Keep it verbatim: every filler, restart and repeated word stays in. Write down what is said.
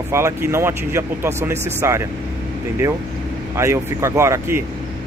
Fala que não atingi a pontuação necessária, entendeu? Aí eu fico agora aqui.